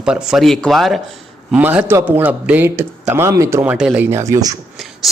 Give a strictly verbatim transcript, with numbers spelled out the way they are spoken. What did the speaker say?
પર ફરી એકવાર મહત્વપૂર્ણ અપડેટ તમામ મિત્રો માટે લઈને આવ્યો છું.